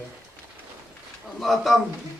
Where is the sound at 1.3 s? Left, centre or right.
Centre.